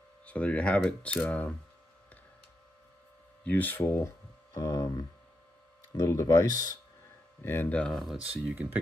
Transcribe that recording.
So there you have it. Useful little device. And let's see, you can pick